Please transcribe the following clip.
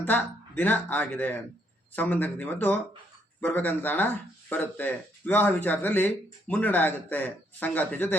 ದಿನ ಆಗಿದೆ. ಸಂಬಂಧ ಇವತ್ತು ಬರ್ಬೇಕಂತ ಹಣ ಬರುತ್ತೆ. ವಿವಾಹ ವಿಚಾರದಲ್ಲಿ ಮುನ್ನಡೆ ಆಗುತ್ತೆ. ಸಂಗಾತಿ ಜೊತೆ.